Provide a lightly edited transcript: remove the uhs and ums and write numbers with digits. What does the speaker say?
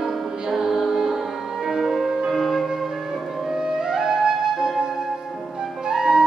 不了。